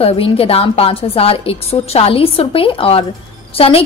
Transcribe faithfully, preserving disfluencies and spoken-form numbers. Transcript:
Soybean के दाम पांच हजार एक सौ चालीस रुपए और चने।